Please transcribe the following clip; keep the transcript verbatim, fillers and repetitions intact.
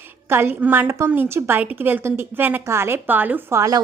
కల్ మండపం నుంచి బయటికి వెళ్తుంది. వెనకాలే బాలు ఫాలో.